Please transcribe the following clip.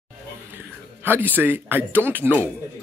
How do you say, I don't know?